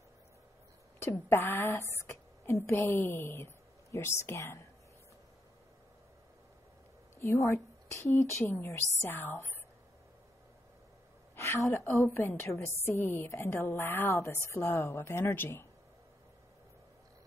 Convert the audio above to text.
to bask and bathe your skin. You are teaching yourself how to open to receive and allow this flow of energy.